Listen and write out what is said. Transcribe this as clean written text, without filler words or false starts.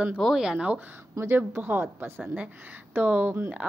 हो या ना हो, मुझे बहुत पसंद है। तो।